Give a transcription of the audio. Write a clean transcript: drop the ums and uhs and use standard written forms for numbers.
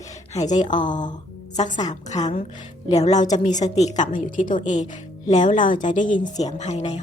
หายใจออกสัก3ครั้ง เดี๋ยวเราจะมีสติกลับมาอยู่ที่ตัวเอง แล้วเราจะได้ยินเสียงภายใน